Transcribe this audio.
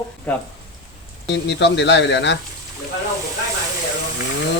ครับ นี่ซ่อมเดี๋ยวไล่ไปเลยนะ เดี๋ยวเราผมใกล้มาเลย อื